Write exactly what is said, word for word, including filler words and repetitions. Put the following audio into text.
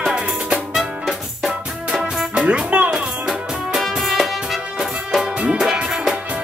Yeah, man.